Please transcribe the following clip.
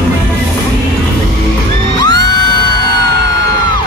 (no speech)